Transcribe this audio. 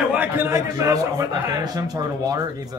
Why can't I get messed up with that? I banish him, target a water, it gains.